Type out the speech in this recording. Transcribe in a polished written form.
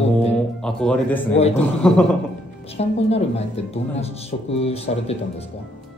もう憧れですね。ホワイト企業。機関庫になる前ってどんな職されてたんですか？